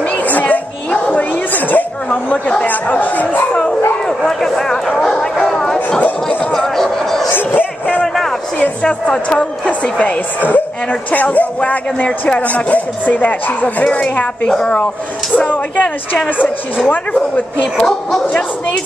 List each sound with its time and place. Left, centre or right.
0.2 s a sound: left
2.2 s a woman's voice: left
2.7 s speech: left
4.2 s a sound: centre
7.2 s bow-wow: left
8.8 s a woman's voice: centre
14.5 s a woman's voice: centre
15.3 s speech: left
17.7 s a woman's voice: centre